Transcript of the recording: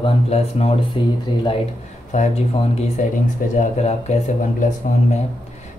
OnePlus Nord CE 3 Lite 5G phone की settings पे जाकर आप कैसे OnePlus phone में।